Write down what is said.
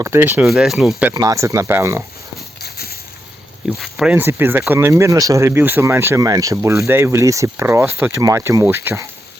Фактично десь, ну, 15, напевно. І в принципі закономірно, що грибів все менше і менше, бо людей в лісі просто тьма тьмуща.